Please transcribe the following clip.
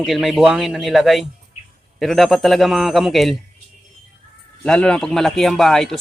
May buhangin na nilagay. Pero dapat talaga mga kamukil, lalo na pag malaki ang bahay, ito.